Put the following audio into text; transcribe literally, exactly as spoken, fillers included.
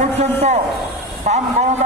পর্যন্ত বাম।